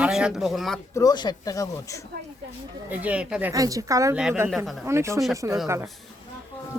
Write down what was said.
2.5 হাত বহর, মাত্র 60 টাকা গজ। এই যে এটা দেখেন, এই যে কালারগুলো দেখেন, অনেক সুন্দর সুন্দর কালার।